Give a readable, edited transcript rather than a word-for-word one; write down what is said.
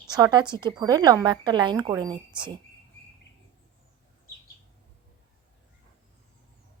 6টা চিকে ফোড়ের লম্বা একটা লাইন করে নিচ্ছি।